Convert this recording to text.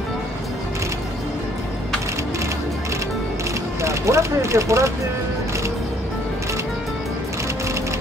자, 보라트 해주세요, 보라트.